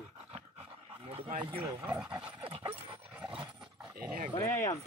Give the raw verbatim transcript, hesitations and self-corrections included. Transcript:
મૂડમાં આવી ગયો હો. એને. અરે આમ.